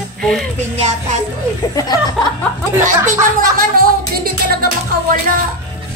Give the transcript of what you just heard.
Ballpen yata ito eh. Ay, tingnan mo naman, oh. Hindi talaga makawala.